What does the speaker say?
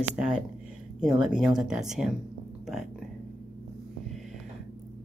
That, you know, let me know that that's him. But.